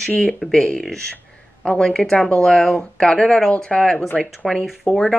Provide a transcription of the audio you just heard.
Beige. I'll link it down below. Got it at Ulta. It was like $24.